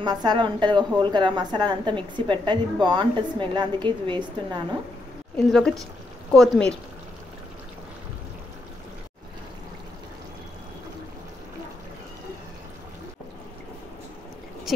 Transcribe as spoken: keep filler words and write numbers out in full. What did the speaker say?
మసాలా ఉంటుంది హోల్ గరం మసాలా అంతా మిక్సీ పెట్టా, ఇది బాగుంటుంది స్మెల్, అందుకే ఇది వేస్తున్నాను. ఇందులోకి కొత్తిమీర,